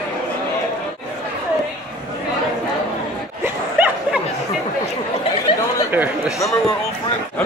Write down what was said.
Remember we're all friends.